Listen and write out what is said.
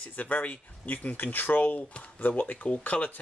It's a very, you can control the what they call color